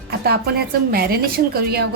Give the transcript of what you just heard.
आता आपण ह्याचं मॅरिनेशन करूया.